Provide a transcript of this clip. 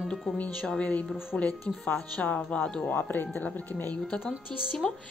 Quando comincio a avere i brufoletti in faccia vado a prenderla perché mi aiuta tantissimo.